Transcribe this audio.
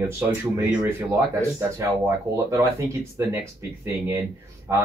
Of social media, if you like. That's how I call it. But I think it's the next big thing. And